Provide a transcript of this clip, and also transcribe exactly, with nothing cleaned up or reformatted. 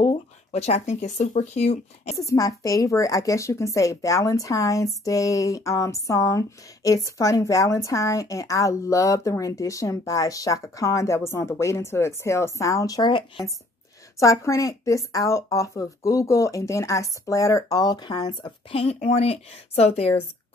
Which I think is super cute. This is my favorite, I guess you can say, Valentine's Day um, song. It's Funny Valentine, and I love the rendition by Chaka Khan that was on the Waiting to Exhale soundtrack. So I printed this out off of Google, and then I splattered all kinds of paint on it. So there's